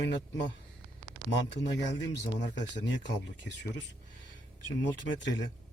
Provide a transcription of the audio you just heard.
Oynatma mantığına geldiğimiz zaman arkadaşlar, niye kablo kesiyoruz? Şimdi multimetre ile